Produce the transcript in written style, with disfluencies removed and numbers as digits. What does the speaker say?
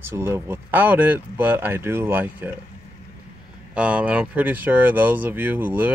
To live without it, but I do like it. And I'm pretty sure those of you who live